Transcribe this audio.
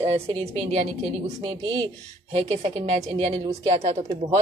Series भी India ने खेली, उसमें भी है कि सेकंड मैच इंडिया ने लूज़ किया था, तो फिर बहुत।